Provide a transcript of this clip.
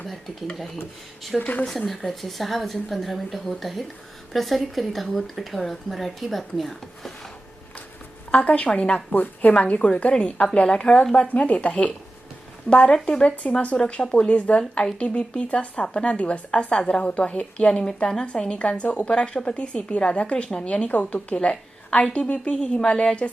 भारती केंद्र आहे. श्रोते हो, संध्याकाळचे 6 वाजून 15 मिनिटं होत आहेत. प्रसारित करीत आहोत ठळक मराठी बातम्या. आकाशवाणी नागपूर, हेमांगी कुलकर्णी आपल्याला ठळक बातम्या देत आहे. भारत तिबेट सीमा सुरक्षा पोलीस दल ITBPचा स्थापना दिवस आज साजरा होतो आहे. या निमित्तानं सैनिकांचं उपराष्ट्रपती CP Radhakrishnan यांनी कौतुक केलंय. ITBP ही हिमालयाच्या.